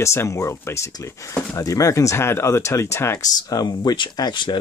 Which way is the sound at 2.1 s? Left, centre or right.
Left.